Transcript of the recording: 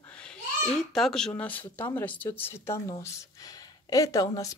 И также у нас вот там растет цветонос. Это у нас